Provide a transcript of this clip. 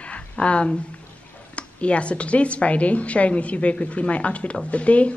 Yeah, so today's Friday, sharing with you very quickly my outfit of the day.